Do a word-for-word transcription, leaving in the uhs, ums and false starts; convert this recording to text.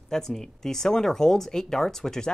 That's neat. The cylinder holds eight darts, which is